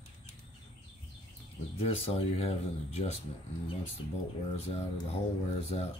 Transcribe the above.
With this, all you have is an adjustment, and once the bolt wears out or the hole wears out,